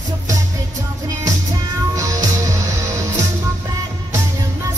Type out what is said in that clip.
So back talking in town. Turn my back and you must.